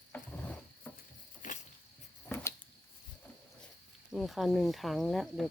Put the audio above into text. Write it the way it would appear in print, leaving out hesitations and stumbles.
นี่ค่ะ หนึ่งถังแล้ว เดี๋ยว